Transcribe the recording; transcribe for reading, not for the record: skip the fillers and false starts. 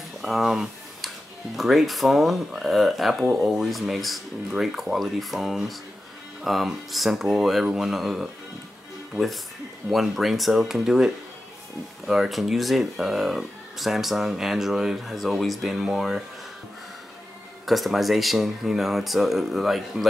Great phone. Apple always makes great quality phones. Simple, everyone with one brain cell can do it or can use it. Samsung, Android has always been more customization. You know, it's like.